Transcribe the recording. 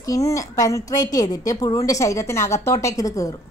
Skin penetrate ചെയ്തിട്ട് പുഴുവിൻ്റെ ശരീരത്തിനകത്തോട്ടേക്ക് ഇത് കയറും.